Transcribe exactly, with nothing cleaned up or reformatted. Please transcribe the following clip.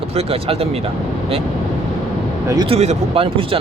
브레이크가 잘 됩니다. 예? 유튜브에서 보- 많이 보셨잖아요.